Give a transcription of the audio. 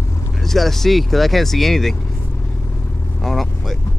I just got to see, because I can't see anything. Oh no, wait.